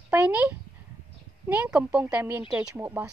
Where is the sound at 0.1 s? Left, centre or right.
Right.